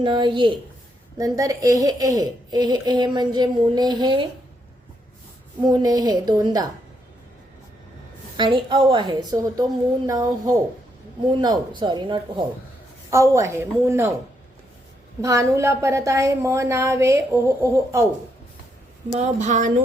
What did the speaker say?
न ये. नंतर एहे एहे, एहे एहे म्हणजे मुने हे, मुने हे दोनदा आणि औ आहे, सो होतो मु न हो, मु नऊ, सॉरी, not हो, औ आहे, मु नऊ. भानूला परत आहे म ना वे ओहो ओहो औ, म भानू.